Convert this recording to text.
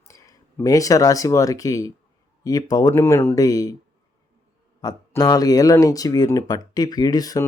మేషరాశి వారికి ఈ పౌర్ణమి నుండి 14 ఏళ్ల నుంచి వీరిని పట్టి పీడిస్తున్న.